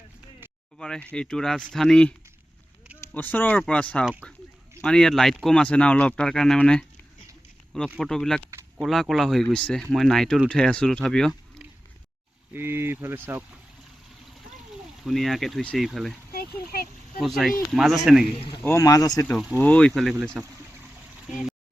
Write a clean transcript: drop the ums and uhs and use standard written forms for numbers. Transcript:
পাৰে এইটো ৰাজধানী, ওচৰৰ পৰা চাওক। মানে ইয়াত লাইট কম আছে না অলপ, তাৰ কাৰণে মানে অলপ ফটোবিলাক ক'লা ক'লা হৈ গৈছে। মই নাইটত উঠাই আছোঁ তথাপিও। এইফালে চাওক, ধুনীয়াকৈ থৈছে এইফালে সজাই। মাছ আছে নেকি? অ' মাছ আছেতো। অ' ইফালে চাওক।